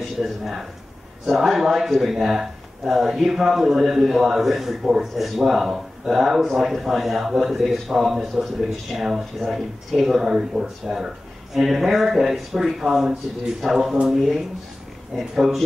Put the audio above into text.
Doesn't matter. So I like doing that. You probably will end up doing a lot of written reports as well, but I always like to find out what the biggest problem is, what's the biggest challenge, because I can tailor my reports better. And in America, it's pretty common to do telephone meetings and coaches.